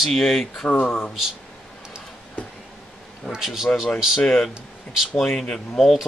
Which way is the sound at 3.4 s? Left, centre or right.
Centre.